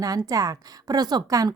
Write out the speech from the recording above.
นั้นจากประสบการณ์